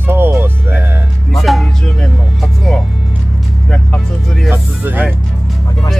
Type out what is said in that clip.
そうですね。 2020年の初の、ね、初釣りです。初釣り。はい。明けまし